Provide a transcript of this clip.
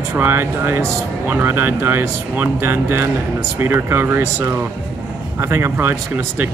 Tri Dice, 1 Red Eye Dice, 1 Denden, and a Speed Recovery, so I think I'm probably just going to stick